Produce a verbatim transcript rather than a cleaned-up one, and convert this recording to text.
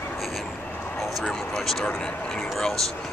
And all three of them would probably start it anywhere else.